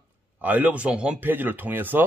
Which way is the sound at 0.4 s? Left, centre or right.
Centre.